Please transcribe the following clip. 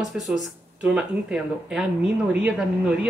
As pessoas, turma, entendam, é a minoria da minoria.